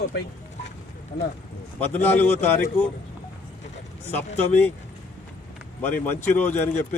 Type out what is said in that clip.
14వ తారీఖు సప్తమి, మరి మంచి రోజు అని చెప్పి.